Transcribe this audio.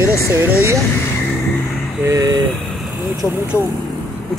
Severo día. Mucho, mucho, mucho.